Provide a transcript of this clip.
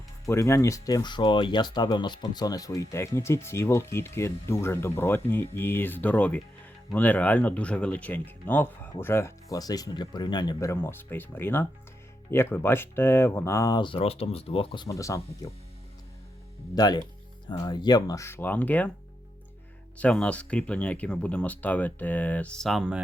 В порівнянні з тим, що я ставив на спонсони своїй техніці, ці волкітки дуже добротні і здорові. Вони реально дуже величенькі. Ну, вже класично для порівняння беремо Space Marine. І, як ви бачите, вона з ростом з двох космодесантників. Далі є в нас шланги. Це у нас кріплення, яке ми будемо ставити саме.